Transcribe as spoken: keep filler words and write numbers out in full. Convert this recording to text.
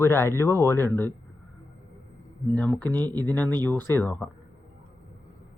ഒരു അലുവ പോലെയുണ്ട്. നമുക്കിനി ഇതിനൊന്ന് യൂസ് ചെയ്ത് നോക്കാം.